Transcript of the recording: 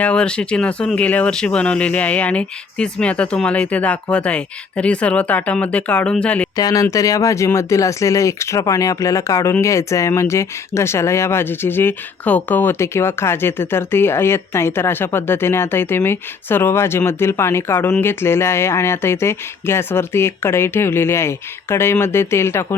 या वर्षीची नसून गेल्या वर्षी बनवलेली आहे आणि तीच मी आता तुम्हाला इथे दाखवत आहे. तर ही सर्व ताटामध्ये काढून झाली. त्यानंतर या भाजीमधील असलेलं एक्स्ट्रा पाणी आपल्याला काढून घ्यायचं आहे, म्हणजे घशाला या भाजीची जी खवखव होते किंवा खाज येते तर ती येत नाही. तर अशा पद्धतीने आता इथे मी सर्व भाजीमधील पाणी काढून घेतलेलं आहे आणि आता इथे गॅसवरती एक कढई ठेवलेली आहे. कढईमध्ये तेल टाकून.